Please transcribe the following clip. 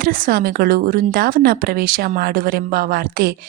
ಸ್ವಾಮಿಗಳು ವೃಂದಾವನ ಪ್ರವೇಶ ಮಾಡುವರೆಂಬ ವಾರ್ತೆ.